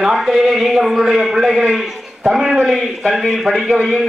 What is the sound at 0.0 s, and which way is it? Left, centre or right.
A man's voice, centre.